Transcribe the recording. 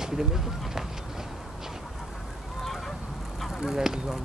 Kilometer.